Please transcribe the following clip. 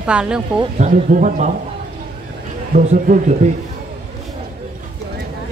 Và Lương Phú. Xã Lương Phú phát bóng. Đỗ Xuân Phương chuẩn bị.